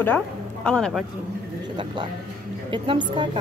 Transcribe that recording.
Voda, ale nevadí. Takže takhle. Vietnamská.